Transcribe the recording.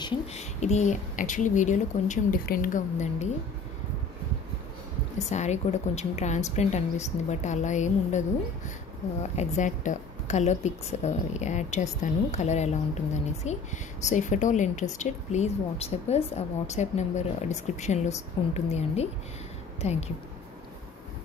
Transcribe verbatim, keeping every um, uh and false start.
ఇది యాక్చువల్లీ వీడియోలో కొంచెం డిఫరెంట్గా ఉందండి. శారీ కూడా కొంచెం ట్రాన్స్పరెంట్ అనిపిస్తుంది, బట్ అలా ఏం ఉండదు. Exact colour pics add చేస్తాను, కలర్ ఎలా ఉంటుందనేసి. So if at all interested, please WhatsApp us. ఆ వాట్సాప్ నెంబర్ డిస్క్రిప్షన్లో ఉంటుంది అండి. Thank you.